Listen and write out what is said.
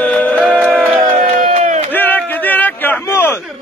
ديرك ديرك يا حمود.